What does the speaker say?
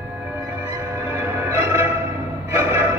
(no speech)